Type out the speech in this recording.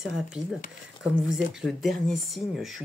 Rapide. Comme vous êtes le dernier signe, je suis